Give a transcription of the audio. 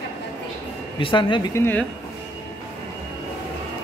Bisa nih ya bikinnya ya.